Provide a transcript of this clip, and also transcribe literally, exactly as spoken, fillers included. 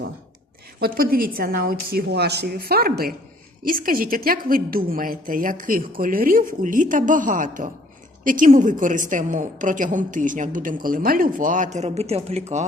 От подивіться на оці гуашеві фарби і скажіть, от як ви думаєте, яких кольорів у літа багато? Які ми використаємо протягом тижня? От будемо коли малювати, робити аплікації.